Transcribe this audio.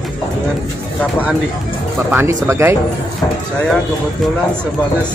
Dengan Bapak Andi. Bapak Andi sebagai? Saya kebetulan sebagai